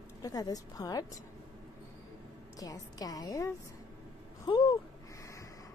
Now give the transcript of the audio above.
Look at this part. Yes, guys. Whew.